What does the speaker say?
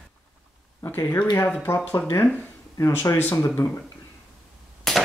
Okay, here we have the prop plugged in, and I'll show you some of the movement.